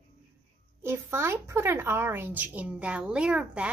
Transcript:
If I put an orange in that little